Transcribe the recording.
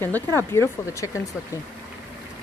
And look at how beautiful the chicken's looking.